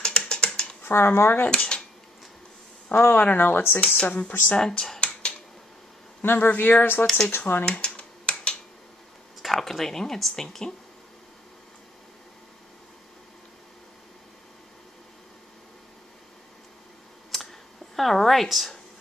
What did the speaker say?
For our mortgage, oh, I don't know, let's say 7%. Number of years, let's say 20. It's calculating, it's thinking. All right.